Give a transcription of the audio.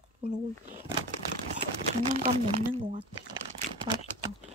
그리고 장난감은 없는 것 같아. 맛있다.